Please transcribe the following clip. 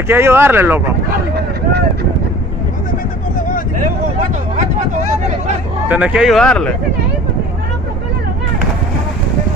Hay que ayudarle, loco. Tenés que ayudarle.